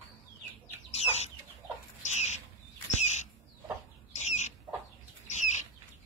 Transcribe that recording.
(no speech)